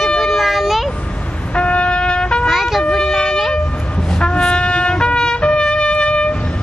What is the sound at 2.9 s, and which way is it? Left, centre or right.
Wind instrument, centre.